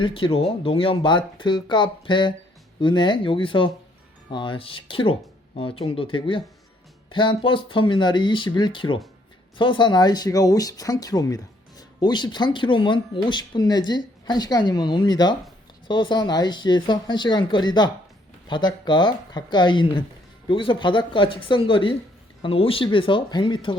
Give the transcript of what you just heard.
1km, 농협 마트, 카페, 은행 여기서 10km 정도 되고요. 태안 버스터미널이 21km, 서산 IC가 53km입니다. 53km면 50분 내지 1시간이면 옵니다. 서산 IC에서 1시간 거리다. 바닷가 가까이 있는, 여기서 바닷가 직선거리 한 50에서 100m.